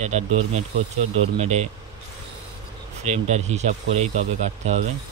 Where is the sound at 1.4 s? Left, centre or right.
Right.